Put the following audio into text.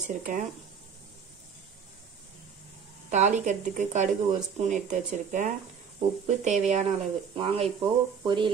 வச்சுருக்கேன். தாளிக்கிறதுக்கு கடுகு ஒரு ஸ்பூன் எடுத்து வச்சுருக்கேன். உப்பு தேவையான அளவு. வாங்க இப்போது பொரியல்.